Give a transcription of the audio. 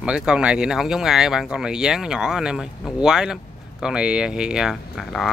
Mà cái con này thì nó không giống ai các bạn, con này dáng nó nhỏ anh em ơi, nó quái lắm. Con này thì đó.